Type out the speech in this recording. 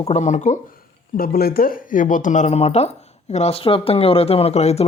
కూడా మనకు డబ్బులు అయితే ఇవ్వబోతున్నారనమాట. ఇక రాష్ట్ర వ్యాప్తంగా ఎవరైతే మనకు రైతులు